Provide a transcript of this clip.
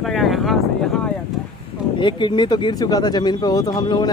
यहाँ से यहाँ आ जाता है। एक किडनी तो गिर चुका था जमीन पे, वो तो हम लोगों ने।